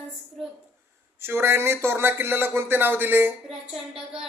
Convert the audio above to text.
संस्कृत. शिवरायांनी तोरणा किल्ल्याला कोणते नाव दिले? प्रचंडगड.